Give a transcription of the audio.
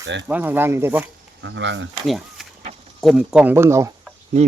วางข้างล่างนี่ได้ปะ ข้างล่างอะ เนี่ย ก้มกล้องเบิ่งเอา